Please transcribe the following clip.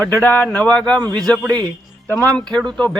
મઢડા, નવાગામ, વીજપડી તમામ ખેડૂતો.